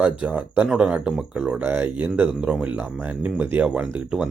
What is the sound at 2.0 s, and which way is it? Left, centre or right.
Speech, right.